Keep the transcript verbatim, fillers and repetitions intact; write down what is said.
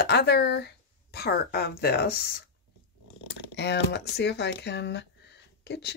The other part of this, and let's see if I can get you.